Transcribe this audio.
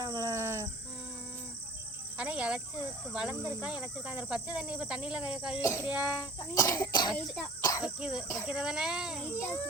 ஆனால் இழைச்சிருக்கு, வளர்ந்துருக்கா, இழைச்சிருக்கா. அந்த பச்சை தண்ணி இப்போ தண்ணியில் கை வைக்கிறியா? வைக்கிது, வைக்கிறதானே?